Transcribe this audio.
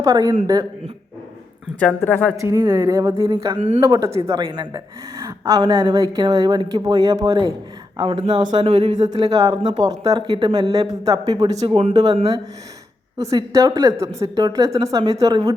പറയുന്നുണ്ട്. ചന്ദ്ര സച്ചിനി രേവതിനും കണ്ണു പൊട്ട ചീത്ത പറയുന്നുണ്ട്. അവൻ അനുഭവിക്കണ പണിക്ക് പോയാൽ പോരെ. അവിടുന്ന് അവസാനം ഒരു വിധത്തിൽ കാറിന്ന് പുറത്തിറക്കിയിട്ട് മെല്ലെ തപ്പി പിടിച്ച് കൊണ്ടുവന്ന് സിറ്റ് ഔട്ടിലെത്തും. സിറ്റ് ഔട്ടിലെത്തുന്ന സമയത്ത് പറയും,